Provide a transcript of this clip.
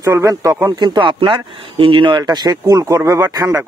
চলবেন, তখন কিন্তু আপনার ইঞ্জিন অয়েলটা সে কুল করবে বা ঠান্ডা।